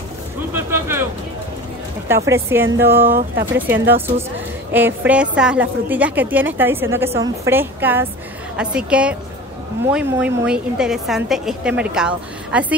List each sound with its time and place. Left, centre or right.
0.5 s vehicle: centre
2.0 s a woman's voice: centre
3.1 s speech: right
3.5 s a woman's voice: centre